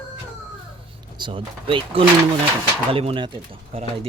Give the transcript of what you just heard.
So, wait, kunin muna natin ito. Tanggalin muna natin ito para hindi